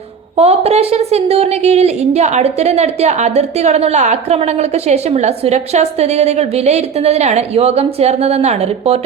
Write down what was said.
Operation സിന്ദൂറിന് കീഴിൽ India അടുത്തിടെ നടത്തിയ അതിർത്തി കടന്നുള്ള ആക്രമണങ്ങൾക്ക് ശേഷമുള്ള സുരക്ഷാ സ്ഥിതിഗതികൾ വിലയിരുത്തുന്നതിനാണ് യോഗം ചേർന്നതെന്നാണ് റിപ്പോർട്ട്.